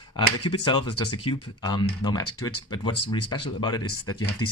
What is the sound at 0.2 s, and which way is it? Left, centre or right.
Speech, centre.